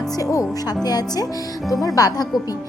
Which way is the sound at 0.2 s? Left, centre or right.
Left.